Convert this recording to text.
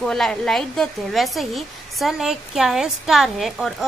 Light देते हैं, वैसे ही सन एक क्या है? स्टार है और।